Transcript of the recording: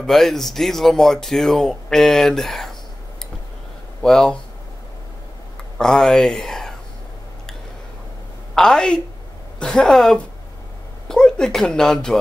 Everybody, this is Diesel Mark II, and, well, I have quite the conundrum.